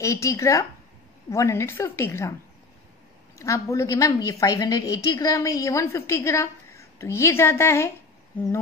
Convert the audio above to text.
80 ग्राम, 150 ग्राम। आप बोलोगे मैम ये 580 ग्राम है, ये 150 ग्राम, तो ये ज़्यादा है। नो।